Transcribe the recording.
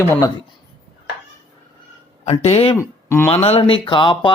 ఉన్నది. అంటే మనల్ని